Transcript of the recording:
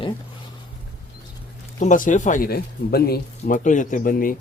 ತುಂಬ ಸೇಫ್ ಆಗಿದೆ. ಬನ್ನಿ, ಮಕ್ಕಳ ಜೊತೆ ಬನ್ನಿ.